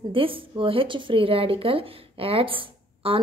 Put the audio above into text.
This OH free radical adds on.